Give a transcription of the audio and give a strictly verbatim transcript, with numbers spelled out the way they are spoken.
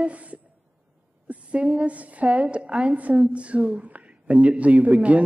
Sinnesfeld einzeln zu And you, you begin.